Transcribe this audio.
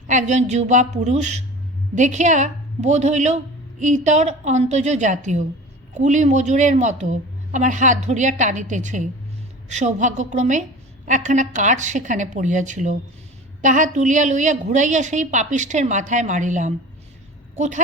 একজন যুবা পুরুষ, দেখিয়া বোধ হইল ইতর অন্তজ জাতীয়, কুলি মজুরের মতো আমার হাত ধরিয়া টানিতেছে। সৌভাগ্যক্রমে একখানা কাঠ সেখানে পড়িয়াছিল, তাহা তুলিয়া লইয়া ঘুরাইয়া সেই পাপিষ্ঠের মাথায় মারিলাম। কোথায়?